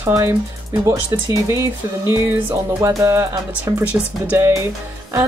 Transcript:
Time. We watch the TV for the news on the weather and the temperatures for the day, and